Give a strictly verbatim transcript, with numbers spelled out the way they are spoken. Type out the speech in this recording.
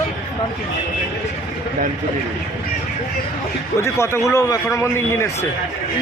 বলছি, কতগুলো এখনো পর্যন্ত ইঞ্জিন এসছে?